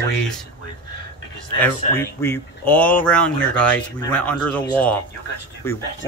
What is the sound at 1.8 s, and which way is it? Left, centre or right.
Speech, left.